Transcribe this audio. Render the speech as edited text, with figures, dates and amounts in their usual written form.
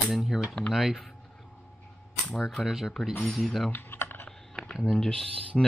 Get in here with a knife. Wire cutters are pretty easy though. And then just snip.